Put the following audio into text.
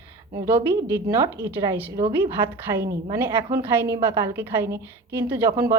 Rabi did not eat rice. রবি ভাত খায়নি, মানে এখন খায়নি বা কালকে খায়নি, কিন্তু যখন।